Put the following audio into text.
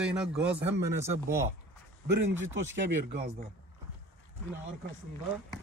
Yine gaz hamma narsa bor. Birinchi tochka ber gazdan. Yine arkasında.